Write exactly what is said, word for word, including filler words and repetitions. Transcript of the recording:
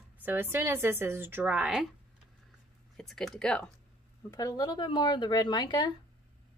So as soon as this is dry, it's good to go. And put a little bit more of the red mica.